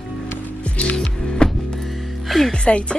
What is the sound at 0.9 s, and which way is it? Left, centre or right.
Music, left.